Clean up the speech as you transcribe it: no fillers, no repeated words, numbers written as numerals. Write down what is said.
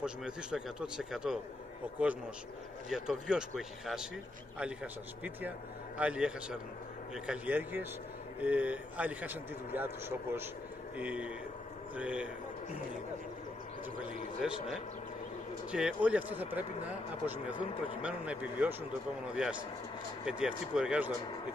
Αποζημιωθεί στο 100% ο κόσμος για το βιός που έχει χάσει. Άλλοι χάσαν σπίτια, άλλοι έχασαν καλλιέργειες, άλλοι χάσαν τη δουλειά τους όπως οι καλλιεργητές, ναι. Και όλοι αυτοί θα πρέπει να αποζημιωθούν προκειμένου να επιβιώσουν το επόμενο διάστημα. Γιατί αυτοί που εργάζονταν